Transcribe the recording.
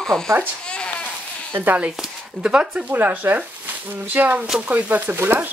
Kąpać. Dalej, dwa cebularze. Wzięłam Tomkowi dwa cebularze.